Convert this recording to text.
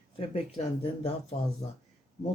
Ve beklenenden daha fazla.